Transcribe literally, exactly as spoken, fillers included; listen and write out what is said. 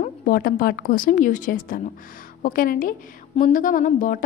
Bottom part కోసం use చేస్తాను. ఓకేనండి, ముందుగా మనం బాటమ్